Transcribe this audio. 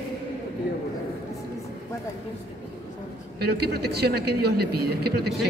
Pero ¿qué protección a qué Dios le pides? ¿Qué protección?